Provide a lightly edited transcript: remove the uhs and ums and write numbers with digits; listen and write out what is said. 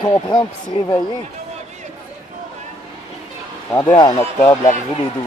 Comprendre puis se réveiller. Attendez en octobre, l'arrivée des